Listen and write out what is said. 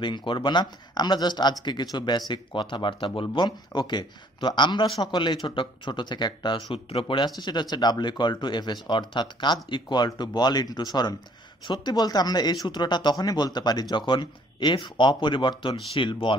করব না, আমরা জাস্ট আজকে কিছু বেসিক কথাবার্তা বলবো। ওকে, তো আমরা সকলেই ছোট ছোট থেকে একটা সূত্র পড়ে আসছি, সেটা হচ্ছে W equal to FS, অর্থাৎ কাজ equal to ball into সরণ। সত্যি বলতে আমরা এই সূত্রটা তখনই বলতে পারি যখন এফ অপরিবর্তনশীল বল।